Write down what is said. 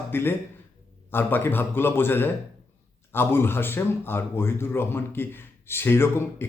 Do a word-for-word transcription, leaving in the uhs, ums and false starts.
দিলে আর বাকি ভাতগুলো বোঝা যায়। আবুল হাশেম আর ওহিদুর রহমান কি সেই রকম?